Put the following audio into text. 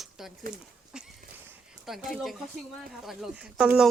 ตอนขึ้น ตอนขึ้น ลงเขาชิวมากครับ ตอนลง ตอนลง